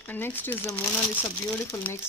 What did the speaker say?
And next is the Mona Lisa beautiful neck.